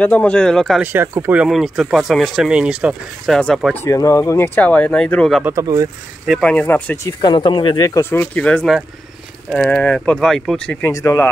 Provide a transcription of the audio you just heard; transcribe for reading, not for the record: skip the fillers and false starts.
Wiadomo, że lokalsi jak kupują u nich, to płacą jeszcze mniej niż to, co ja zapłaciłem. No ogólnie chciała jedna i druga, bo to były dwie panie z naprzeciwka, no to mówię, dwie koszulki wezmę po 2,5, czyli $5.